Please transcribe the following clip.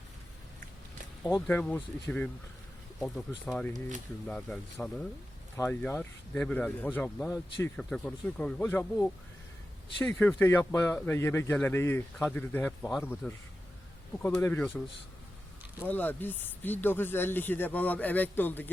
10 Temmuz 2019 tarihi günlerden salı, Tayyar Demirel hocamla çiğ köfte konusu konuyor. Hocam, bu çiğ köfte yapma ve yeme geleneği Kadirli'de hep var mıdır? Bu konuda ne biliyorsunuz? Valla biz 1952'de babam emekli oldu.